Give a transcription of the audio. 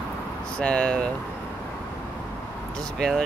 So, disability.